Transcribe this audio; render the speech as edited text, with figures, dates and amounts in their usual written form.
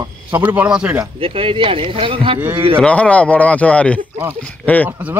ସବୁଠୁ ବଡ ମାଛ ଏଇଟା। ଦେଖ ଏଇଠି ଆଣେ, ରହ ରହ, ବଡ ମାଛ ବାହାରି।